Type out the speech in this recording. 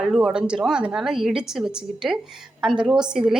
பல்லு உடஞ்சிரும். அதனால் இடித்து வச்சுக்கிட்டு அந்த ரோஸ் இதில்.